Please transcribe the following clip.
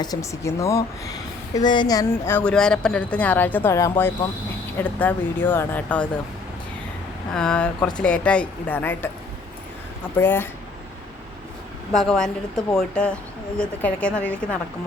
ആശംസിക്കുന്നു. ഇത് ഞാൻ ഗുരുവായൂരപ്പന്റെ അടുത്ത് ഞായറാഴ്ച തൊഴാൻ പോയപ്പം എടുത്ത വീഡിയോ ആണ് കേട്ടോ. ഇത് കുറച്ച് ലേറ്റായി ഇടാനായിട്ട്. അപ്പോഴേ ഭഗവാന്റെ അടുത്ത് പോയിട്ട് ഇത് കിഴക്കേ നടയിലേക്ക് നടക്കുമ്പോൾ.